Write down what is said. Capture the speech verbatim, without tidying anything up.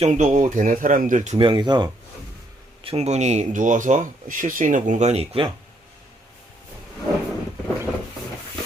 정도 되는 사람들 두 명이서 충분히 누워서 쉴 수 있는 공간이 있고요.